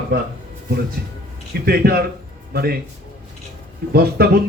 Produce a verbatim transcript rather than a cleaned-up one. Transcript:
বারবার বলেছি, কিন্তু এটার মানে বস্তাবন্দি।